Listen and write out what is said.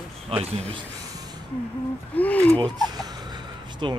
А, извиняюсь. Вот. Что